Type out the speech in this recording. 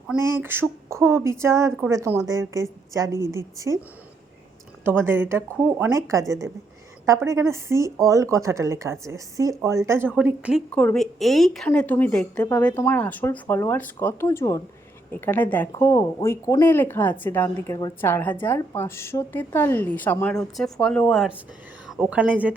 অনেক সূক্ষ্ম বিচার করে তোমাদেরকে জানিয়ে দিচ্ছি, তোমাদের এটা খুব অনেক কাজে দেবে। তারপরে এখানে সি অল কথাটা লেখা আছে। সি অলটা যখনই ক্লিক করবে, এইখানে তুমি দেখতে পাবে তোমার আসল ফলোয়ার্স কতজন। এখানে দেখো ওই কোণে লেখা আছে ডান দিকের করে 4543 আমার হচ্ছে ফলোয়ার্স। ওখানে যে।